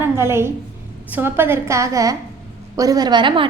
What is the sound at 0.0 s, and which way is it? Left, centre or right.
A woman's voice, centre.